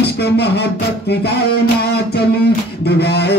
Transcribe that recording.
इश्क मोहब्बत की कायनात चली, दुआए।